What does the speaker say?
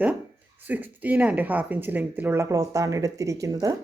16.5 inch ലെങ്ത്തിലുള്ള ക്ലോത്താണ് എടുത്തിരിക്കുന്നത്.